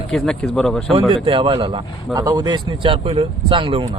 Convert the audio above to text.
नक्कीच नक्कीच, बरोबर. 100%. कोण देतं या बैलाला? आता उद्याशनी चार पहिलं चांगलं होणार.